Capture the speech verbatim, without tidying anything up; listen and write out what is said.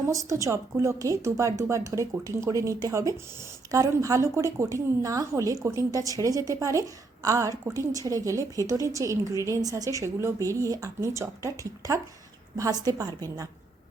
সমস্ত চপগুলোকে দুবার দুবার ধরে কোটিং করে নিতে হবে, কারণ ভালো করে কোটিং না হলে কোটিংটা ছেড়ে যেতে পারে, আর কোটিং ছেড়ে গেলে ভেতরের যে ইনগ্রিডিয়েন্টস আছে সেগুলো বেরিয়ে আপনি চপটা ঠিকঠাক ভাজতে পারবেন না।